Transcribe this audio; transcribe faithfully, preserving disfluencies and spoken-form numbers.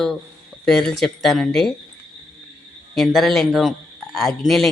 పేర్లు చెప్తానండి. ఇంద్రలింగం, అగ్నిలింగం.